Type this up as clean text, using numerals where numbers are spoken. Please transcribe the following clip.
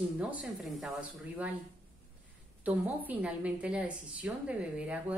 No se enfrentaba a su rival. Tomó finalmente la decisión de beber agua.